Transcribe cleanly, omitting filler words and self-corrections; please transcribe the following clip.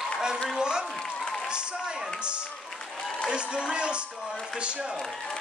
Everyone, science is the real star of the show.